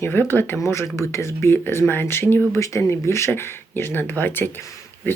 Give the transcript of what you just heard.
Виплати можуть бути зменшені, вибачте, не більше, ніж на 20%.